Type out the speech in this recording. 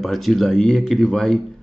A partir daí é que ele vai